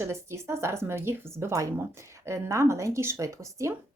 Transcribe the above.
З тіста, зараз ми їх взбиваємо на маленькій швидкості.